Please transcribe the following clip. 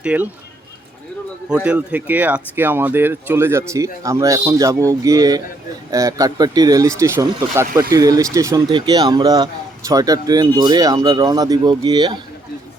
Hotel থেকে আজকে আমাদের চলে যাচ্ছি। আমরা এখন যাব গিয়ে কাটপাডি রেল স্টেশন। তো কাটপাডি রেল স্টেশন থেকে আমরা 6টা ট্রেন ধরে আমরা রওনা দিব গিয়ে।